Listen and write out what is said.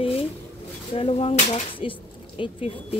Dalawang box is 850.